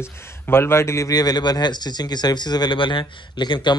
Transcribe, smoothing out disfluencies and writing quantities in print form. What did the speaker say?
World wide delivery available है, stitching की services available हैं, लेकिन कम।